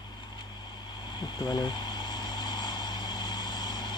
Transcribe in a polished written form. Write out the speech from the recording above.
อีกตัวหนึ่ง